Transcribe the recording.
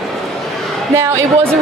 Now, it was a